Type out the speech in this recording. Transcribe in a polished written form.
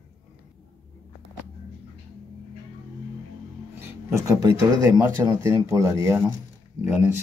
Los capacitores de marcha no tienen polaridad, ¿no? Van en